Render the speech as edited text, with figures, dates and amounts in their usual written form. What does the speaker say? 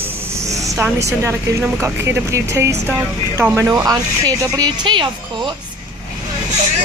Stanley Sunday occasion, and we've got KWT stock, Domino and KWT of course.